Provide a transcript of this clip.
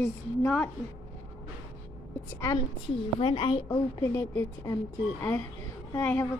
Is not, it's empty. When I open it, it's empty. When I have a